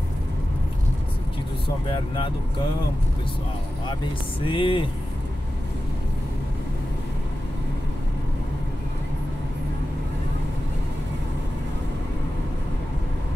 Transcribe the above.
Sentido São Bernardo do Campo, pessoal. ABC.